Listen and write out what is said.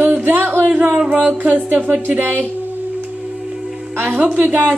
So that was our roller coaster for today. I hope you guys